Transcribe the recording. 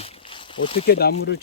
어떻게 나무를